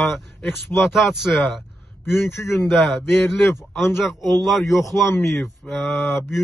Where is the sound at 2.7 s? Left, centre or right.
Centre.